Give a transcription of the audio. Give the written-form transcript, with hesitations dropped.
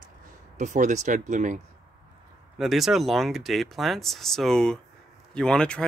before they start blooming. Now these are long day plants, so you want to try